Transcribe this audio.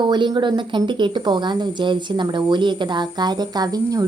ഓലിയും കൂടെ ഒന്ന് കണ്ട് കേട്ട് പോകാമെന്ന് വിചാരിച്ച് നമ്മുടെ ഓലിയൊക്കെ ദാ കര കവിഞ്ഞൊഴുകും.